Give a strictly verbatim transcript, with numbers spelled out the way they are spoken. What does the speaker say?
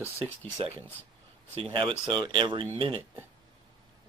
To sixty seconds. So you can have it so every minute.